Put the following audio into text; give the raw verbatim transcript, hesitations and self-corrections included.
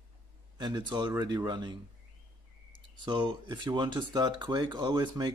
And it's already running. So if you want to start Quake, always make